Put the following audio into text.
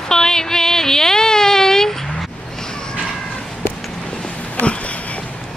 Appointment, yay!